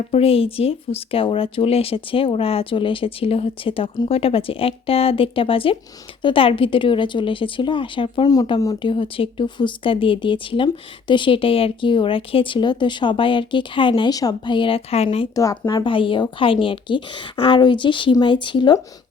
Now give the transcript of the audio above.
তারপরে এই যে ফুচকা ওরা চলে এসেছে, ওরা চলে এসেছিলো হচ্ছে তখন কয়টা বাজে, 1টা 1:30 বাজে। তো তার ভিতরে ওরা চলে এসেছিলো। আসার পর মোটামুটি হচ্ছে একটু ফুচকা দিয়ে দিয়েছিলাম, তো সেটাই আর কি ওরা খেয়েছিল। তো সবাই আর কি খায় নাই, সব ভাইয়েরা খায় নাই, তো আপনার ভাইয়াও খায়নি আর কি। আর ওই যে সিমাই ছিল।